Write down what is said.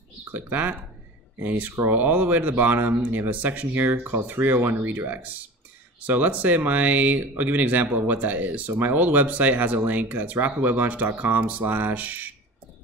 Click that, and you scroll all the way to the bottom, and you have a section here called 301 Redirects. So let's say I'll give you an example of what that is. So my old website has a link that's rapidweblaunch.com slash.